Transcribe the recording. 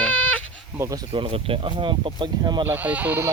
बघ कसं तोंड करतोय. हा पप्पा घ्या मला, खाली सोडू.